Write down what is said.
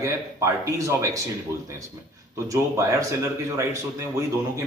गया है, parties of exchange बोलते हैं इसमें। तो जो बायर सेलर के जो राइट्स होते हैं वही दोनों के।